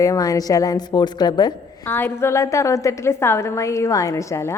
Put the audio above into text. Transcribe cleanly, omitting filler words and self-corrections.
വായനശാല and sports club. 1968 സ്ഥാപിതമായ ഈ വായനശാല.